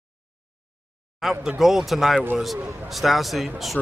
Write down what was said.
The goal tonight was Stassi,